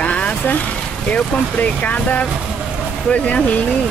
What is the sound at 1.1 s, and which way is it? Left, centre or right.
Speech, left.